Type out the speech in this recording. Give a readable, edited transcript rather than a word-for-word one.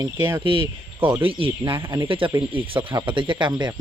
แก้วที่ก่อด้วยอิฐนะ อันนี้ก็จะเป็นอีกสถาปัตยกรรมแบบ